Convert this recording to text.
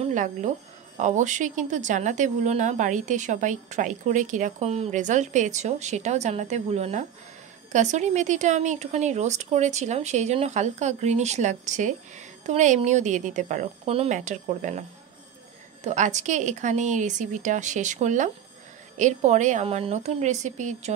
লাগলো অবশ্যই কিন্তু জানাতে ভুলো না। বাড়িতে সবাই ট্রাই করে কীরকম রেজাল্ট পেয়েছো সেটাও জানাতে ভুলো না। কাসুরি মেথিটা আমি একটুখানি রোস্ট করেছিলাম, সেই জন্য হালকা গ্রিনিশ লাগছে। তোমরা এমনিও দিয়ে দিতে পারো, কোনো ম্যাটার করবে না। তো আজকে এখানে এই রেসিপিটা শেষ করলাম। এরপরে আমার নতুন রেসিপির জন্য।